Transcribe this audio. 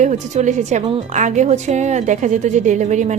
হচ্ছে চলে এসেছে। এবং আগে হচ্ছে দেখা যেত যে ডেলিভারি ম্যান।